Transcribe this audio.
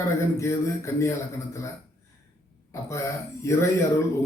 கேது கன்னியா லக்கணத்தில். அப்போ இறை அருள்.